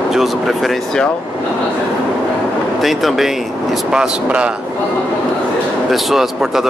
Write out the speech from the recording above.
De uso preferencial. Tem também espaço para pessoas portadoras.